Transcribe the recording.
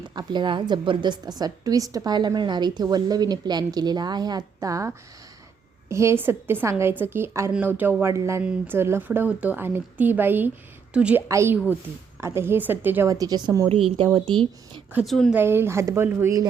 आपल्याला जबरदस्त असा ट्विस्ट पाहायला मिळणार. इथे वल्लवीने प्लॅन केलेला आहे. आत्ता हे सत्य सांगायचं की अर्णवच्या वडिलांचं लफडं होतं आणि ती बाई तुझी आई होती. आता हे सत्य जेव्हा तिच्यासमोर येईल तेव्हा ती खचून जाईल, हतबल होईल.